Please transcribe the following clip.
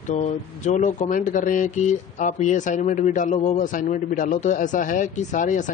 तो जो लोग कमेंट कर रहे हैं कि आप ये असाइनमेंट भी डालो, वो असाइनमेंट भी डालो, तो ऐसा है कि सारे।